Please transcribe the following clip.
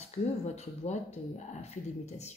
Que votre boîte a fait des mutations.